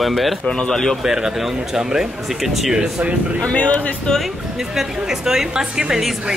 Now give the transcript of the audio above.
Pueden ver, pero nos valió verga, tenemos mucha hambre, así que cheers. Está bien rico. Amigos, les platico que estoy más que feliz, güey.